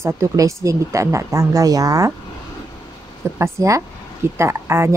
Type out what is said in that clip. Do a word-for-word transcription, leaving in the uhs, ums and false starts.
Satu koleksi yang kita nak tangga ya. Lepas ya, kita uh,